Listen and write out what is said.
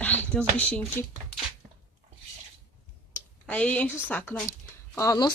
Ai, tem uns bichinhos aqui. Aí enche o saco, né? Ó, não.